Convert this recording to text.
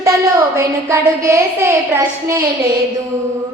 వెనుకడుగేసే ప్రశ్నే లేదు.